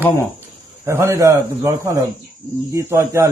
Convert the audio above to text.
ခီမး, ဟဲခီန့ၣ်ဒီး တဘျီတခီၣ်ဒီး ဒ်သိးက